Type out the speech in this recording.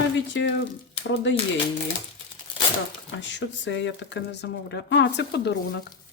Навіть продає її. Так, а що це? Я таке не замовляю. А, це подарунок.